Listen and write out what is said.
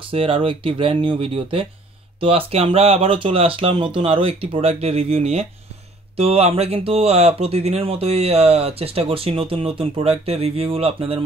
এর আরও একটি ব্র্যান্ড নিউ ভিডিওতে। তো আজকে আমরা আবারও চলে আসলাম নতুন আরও একটি প্রোডাক্টের রিভিউ নিয়ে। তো আমরা কিন্তু প্রতিদিনের মতোই চেষ্টা করছি নতুন নতুন প্রোডাক্টের রিভিউগুলো আপনাদের।